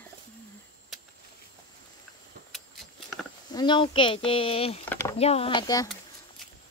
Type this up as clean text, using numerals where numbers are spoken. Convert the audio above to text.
Nhau kể chị do hai ta.